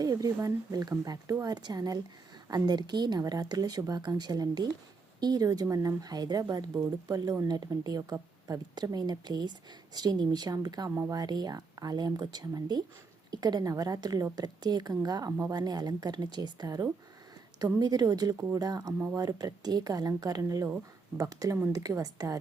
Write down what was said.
Everyone, welcome back to our channel. అందరికీ నవరాత్రుల శుభాకాంక్షలండి. ఈరోజు మనం హైదరాబాద్ బోడుప్పల్లో ఉన్నటువంటి ఒక పవిత్రమైన ప్లేస్ శ్రీ నిమిషాంబిక అమ్మవారి ఆలయంకి వచ్చామండి. ఇక్కడ నవరాత్రుల్లో ప్రత్యేకంగా అమ్మవారిని అలంకరణ చేస్తారు. 9 రోజులు కూడా అమ్మవారు ప్రత్యేక అలంకరణలో భక్తుల ముందుకు వస్తారు.